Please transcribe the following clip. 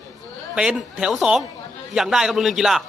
เป็นแถว2อย่างได้ครับโรงเรียนกีฬา